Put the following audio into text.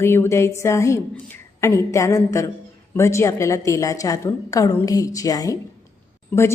येऊ द्यायचा आहे आणि त्यानंतर भजी आपल्याला तेलाच्या आतून काढून घ्यायची आहे. भजी.